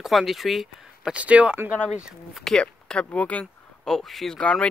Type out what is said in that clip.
Climb the tree, but still I'm gonna be kept working. Oh, she's gone right.